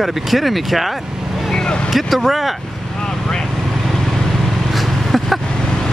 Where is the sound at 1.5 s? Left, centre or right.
Left.